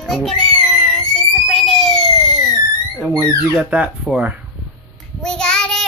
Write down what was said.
Look at her. She's so pretty. And what did you get that for? We got it.